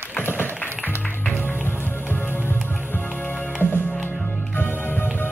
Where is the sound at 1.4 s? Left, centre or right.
Left.